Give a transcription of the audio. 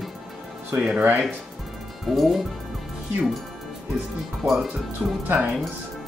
So you'd write OQ is equal to 2 times.